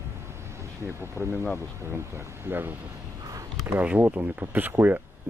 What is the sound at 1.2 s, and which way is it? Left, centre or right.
Speech, left.